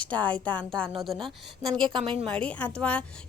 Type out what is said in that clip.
ಇಷ್ಟ ಆಯಿತಾ ಅಂತ ಅನ್ನೋದನ್ನು ನನಗೆ ಕಮೆಂಟ್ ಮಾಡಿ. ಅಥವಾ.